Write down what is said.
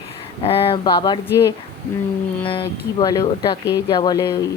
বাবার যে কী বলে ওটাকে, যা বলে ওই।